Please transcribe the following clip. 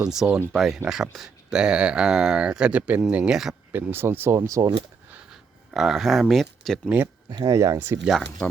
โซนๆไปนะครับ แต่ ก็จะเป็นอย่างเงี้ยครับเป็นโซนโซนโซน5 เมตร 7 เมตร 5 อย่าง 10 อย่างประ